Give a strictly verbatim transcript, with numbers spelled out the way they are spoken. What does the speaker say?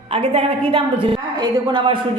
আগে দেখা কী দাম বলছিল। এই দেখুন আমার সুজি।